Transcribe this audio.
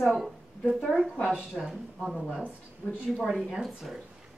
So the third question on the list, which you've already answered,